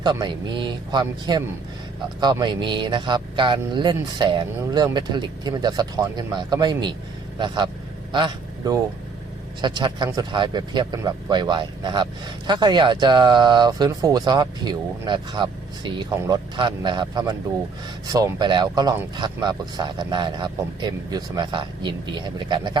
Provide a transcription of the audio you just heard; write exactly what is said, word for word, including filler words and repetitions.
ก็ไม่มีความเข้มเอ่อก็ไม่มีนะครับ การเล่นแสงเรื่อง metallic ที่มันจะสะท้อนขึ้นมาก็ไม่มีนะครับอ่ะดู ชัดๆ ครั้งสุดท้ายเปรียบเทียบกันแบบไวๆนะครับ ถ้าใครอยากจะฟื้นฟูสภาพผิวนะครับ สีของรถท่านนะครับ ถ้ามันดูโทรมไปแล้วก็ลองทักมาปรึกษากันได้นะครับ ผมเอ็มยูสมาค่ะยินดีให้บริการนะครับ